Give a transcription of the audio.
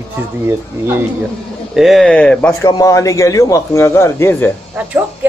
Tizdi yer, iyi. Başka mahalle geliyor mu aklına gar Deze? Ha, çok.